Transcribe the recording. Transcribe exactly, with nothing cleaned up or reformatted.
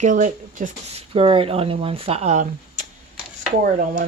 Skillet, just score it on the one side, um, score it on one.